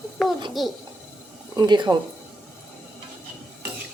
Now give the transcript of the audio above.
Budi. Hindi खाऊ.